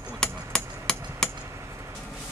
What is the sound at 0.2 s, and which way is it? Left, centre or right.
Hammer, centre.